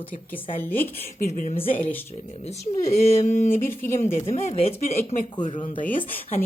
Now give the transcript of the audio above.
Tepkisellik, birbirimizi eleştiremiyor muyuz? Şimdi bir film dedim, evet, bir ekmek kuyruğundayız. Hani